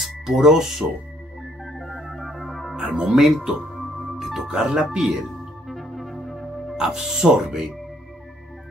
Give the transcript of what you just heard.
Poroso. Al momento de tocar la piel, absorbe.